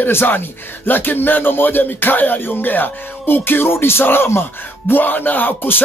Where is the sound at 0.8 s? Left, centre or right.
Left.